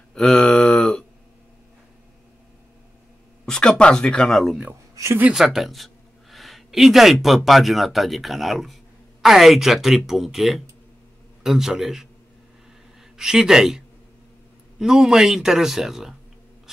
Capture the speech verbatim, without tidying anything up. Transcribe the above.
Uh, scăpați de canalul meu și fiți atenți. Îi dai pe pagina ta de canal, ai aici trei puncte, înțelegi? Și dai. Nu mă interesează.